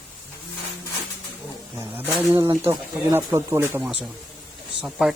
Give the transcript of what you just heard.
Yan, abangan nyo na lang to pag in-upload ko ulit ito mga sir. Sa part.